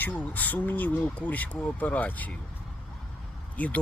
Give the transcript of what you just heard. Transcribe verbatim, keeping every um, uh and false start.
Цю сумнівну Курську операцію. І